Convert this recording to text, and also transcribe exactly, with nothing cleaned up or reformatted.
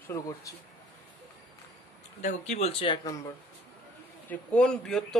শুরু করছি। দেখো কি বলছে এক নম্বর, যে কোন বৃহত্তম।